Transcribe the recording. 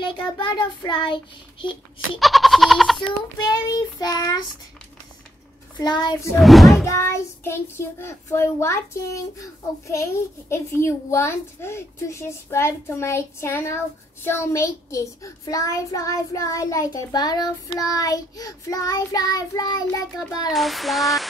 Like a butterfly. She's so very fast. Fly. So bye guys, thank you for watching. Okay, if you want to subscribe to my channel, so make this fly, fly, fly like a butterfly. Fly, fly, fly like a butterfly.